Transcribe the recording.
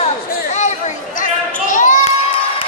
Avery, that's.